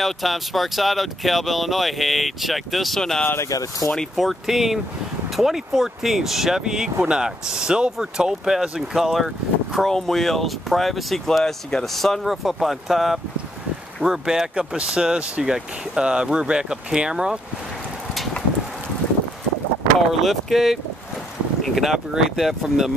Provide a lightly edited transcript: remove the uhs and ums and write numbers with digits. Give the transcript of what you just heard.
Tom Sparks Auto, DeKalb, Illinois. Hey, check this one out. I got a 2014 Chevy Equinox, silver topaz in color, chrome wheels, privacy glass. You got a sunroof up on top, rear backup assist. You got rear backup camera, power liftgate. You can operate that from the